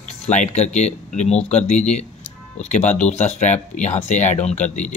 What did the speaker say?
Slide करके remove कर दीजिए। उसके बाद दूसरा स्ट्रैप यहाँ से ऐड ऑन कर दीजिए।